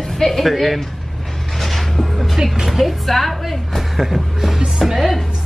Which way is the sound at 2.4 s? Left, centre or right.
Right.